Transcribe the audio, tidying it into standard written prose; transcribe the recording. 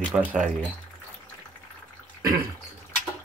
Dibasahi ya.